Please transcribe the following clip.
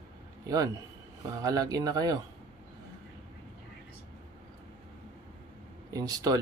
Yon, makakalogin na kayo. Install.